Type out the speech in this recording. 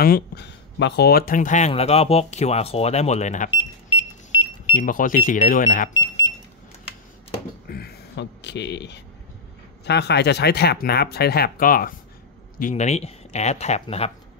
ง บาร์โค้ดแท่งๆ แล้วก็พวก QR code ได้หมดเลยนะครับ ยิงบาร์โค้ดสีๆได้ด้วยนะครับ โอเค ถ้าใครจะใช้แท็บนะครับ ใช้แท็บก็ ยิงตัวนี้ add tab นะครับ